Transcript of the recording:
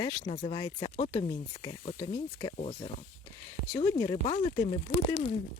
Теж називається Отомінське озеро. Сьогодні рибалити ми будемо.